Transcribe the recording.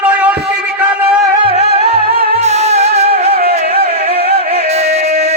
নয়নটি বিকালে।